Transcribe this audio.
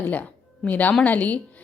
मीरा म्हणाली.